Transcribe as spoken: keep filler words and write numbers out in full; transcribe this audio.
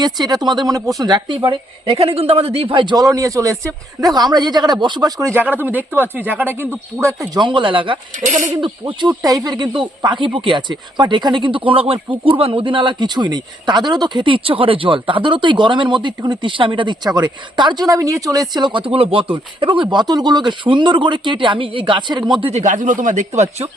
এসছে, এটা তোমাদের মনে প্রশ্ন জাগতেই পারে। এখানে কিন্তু আমাদের দীপ ভাই জলও নিয়ে চলে এসেছে। দেখো, আমরা যে জায়গাটা বসবাস করি, জায়গাটা তুমি দেখতে পাচ্ছ, এই জায়গাটা কিন্তু পুরো একটা জঙ্গল এলাকা। এখানে কিন্তু প্রচুর টাইপের কিন্তু পাখি পুকি আছে, বাট এখানে কিন্তু কোনো রকমের পুকুর বা নদী নালা কিছুই নেই। তাদেরও তো খেতে ইচ্ছা করে জল, তাদেরও তো এই গরমের মধ্যে একটুখানি তৃষ্ণা মেটাতে ইচ্ছা করে। তার জন্য আমি নিয়ে চলে এসেছিল কতগুলো বোতল, এবং ওই বোতলগুলোকে সুন্দর করে কেটে আমি এই গাছের মধ্যে যে গাছগুলো তোমরা দেখতে পাচ্ছ।